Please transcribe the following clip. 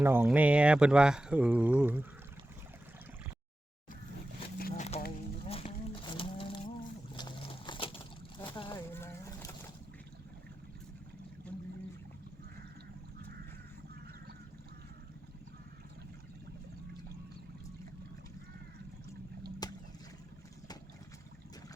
น้องแน่เพิ่นว่าเออ มาปล่อยน้ำให้น้อง ได้ไหม คนดี